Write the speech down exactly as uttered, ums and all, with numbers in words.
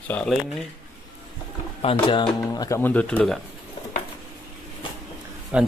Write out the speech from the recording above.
Soalnya ini panjang, agak mundur dulu, Kak.